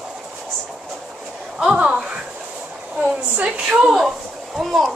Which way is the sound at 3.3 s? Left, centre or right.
Right.